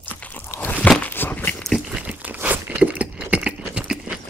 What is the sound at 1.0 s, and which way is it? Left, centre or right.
Walk, left.